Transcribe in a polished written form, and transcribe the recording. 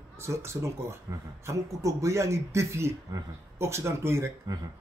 Sa doon ko wax. Xam nga ku toog ba yaa ngi défier occidentaux yi rek.